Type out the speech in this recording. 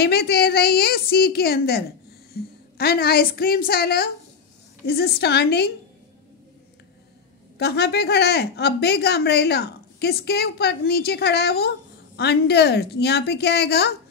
में तैर रही है? सी के अंदर। An ice cream seller is standing, कहाँ पे खड़ा है? A big umbrella, किसके ऊपर नीचे खड़ा है वो? अंडर। यहाँ पे क्या आएगा?